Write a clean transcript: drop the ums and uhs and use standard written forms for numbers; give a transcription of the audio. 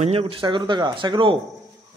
मइय्याँ गुट्ठी सगरो दगा, सगरो।